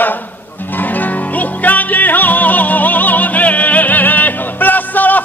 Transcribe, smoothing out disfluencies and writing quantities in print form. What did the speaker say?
Tus callejones, Plaza La.